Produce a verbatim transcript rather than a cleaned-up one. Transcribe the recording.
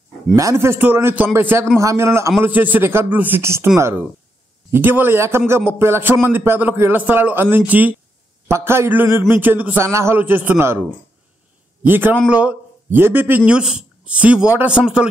మేనిఫెస్టోలోని తొంభై శాతం హామీలను అమలు చేసి రికార్డులు సృష్టిస్తున్నారు. ఇటీవల ఏకంగా ముప్పై లక్షల మంది పేదలకు ఇళ్ల స్థలాలు అందించి పక్కా ఇళ్లు నిర్మించేందుకు సన్నాహాలు చేస్తున్నారు. ఈ క్రమంలో ABP news, C voter సంస్థలు.